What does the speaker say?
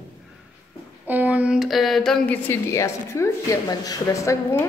Und dann geht's hier in die erste Tür. Hier hat meine Schwester gewohnt.